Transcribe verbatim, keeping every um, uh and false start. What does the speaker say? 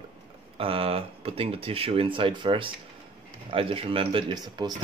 uh, putting the tissue inside first. I just remembered you're supposed to.